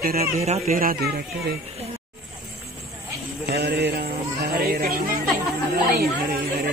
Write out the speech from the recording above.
Radhe Radhe Radhe Radhe Hare Ram Hare Ram Ram Hare Hare.